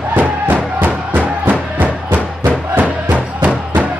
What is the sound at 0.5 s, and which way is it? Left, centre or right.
Music, right.